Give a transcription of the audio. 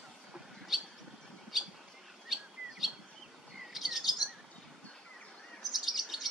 (no speech)